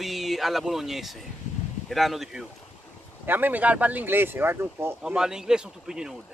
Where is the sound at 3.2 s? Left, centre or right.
Right.